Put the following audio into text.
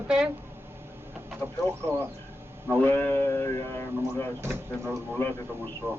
Легкого, але я намагаюся про це не розмовляти, тому що.